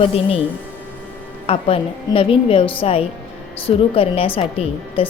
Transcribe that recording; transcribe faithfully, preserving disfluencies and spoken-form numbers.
दिनी आपण नवीन व्यवसाय सुरू करण्यासाठी. तसेच.